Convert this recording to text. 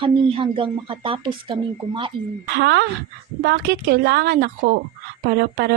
Kami hanggang makatapos kaming kumain. Ha? Bakit kailangan ako? Para.